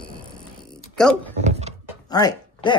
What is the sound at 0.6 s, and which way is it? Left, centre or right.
Purr, centre.